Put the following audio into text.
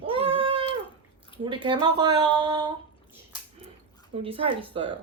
우리 게 먹어요. 우리 살 있어요.